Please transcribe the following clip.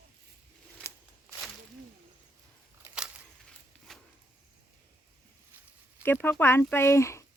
เก็บผักหวานไป